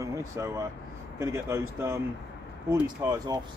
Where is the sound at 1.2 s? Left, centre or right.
Centre.